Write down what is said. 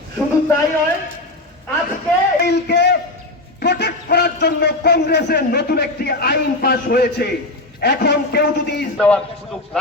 শুধু তাই নয়, আজকে ইসরায়েলকে প্রোটেক্ট করার জন্য কংগ্রেসের নতুন একটি আইন পাশ হয়েছে। এখন কেউ যদি দেওয়ার সুযোগ।